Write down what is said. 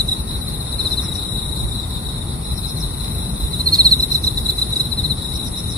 (no speech)